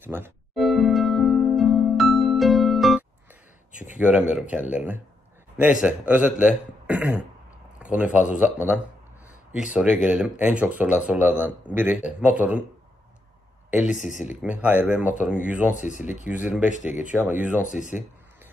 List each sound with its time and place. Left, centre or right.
0.0 s music: centre
4.0 s a man's voice: centre
13.7 s a man's voice: centre
15.7 s speech: left
16.0 s a man's voice: centre
16.6 s speech: left
17.0 s speech: centre
17.6 s speech: left